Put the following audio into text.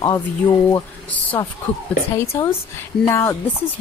Of your soft cooked potatoes. Now this is